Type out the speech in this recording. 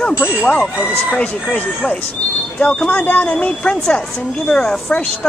Doing pretty well for this crazy, crazy place. So come on down and meet Princess and give her a fresh start.